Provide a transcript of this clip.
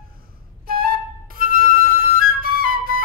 (no speech)